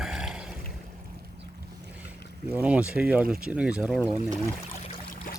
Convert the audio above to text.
요놈은 색이 아주 진하게 잘 올라왔네요.